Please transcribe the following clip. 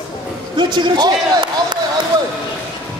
그렇지, 그렇지. All the way, all the way, all the way.